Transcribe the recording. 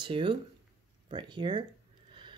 2 right here.